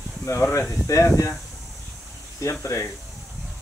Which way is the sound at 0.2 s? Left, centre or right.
Left.